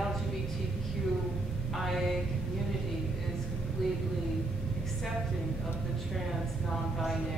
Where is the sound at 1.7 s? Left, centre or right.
Centre.